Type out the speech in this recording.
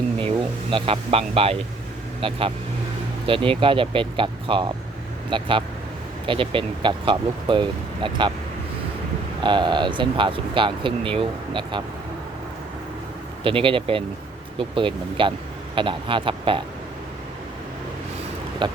นิ้วนะครับบางใบ นะครับ ตัวนี้ก็จะเป็นกัดขอบนะครับ ก็จะเป็นกัดขอบลูกปืนนะครับ เส้นผ่าศูนย์กลางครึ่งนิ้วนะครับ ตัวนี้ก็จะเป็นลูกปืนเหมือนกันขนาด5/8 แล้ว